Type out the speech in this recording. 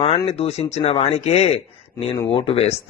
దూషించిన వానికే నేను ఓటు వేస్తాను.